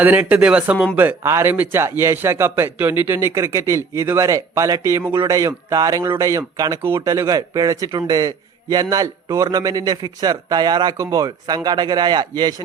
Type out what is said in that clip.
18 ദിവസം മുമ്പ് ആരംഭിച്ച Asia cup 2020 ക്രിക്കറ്റിൽ ഇതുവരെ പല ടീമുകളുടെയും താരങ്ങളുടെയും കണക്കുകൂട്ടലുകൾ പിഴച്ചിട്ടുണ്ട്. എന്നാൽ ടൂർണമെന്റിന്റെ ഫിക്ചർ തയ്യാറാക്കുമ്പോൾ സംഘാടകരായ ഏഷ്യൻ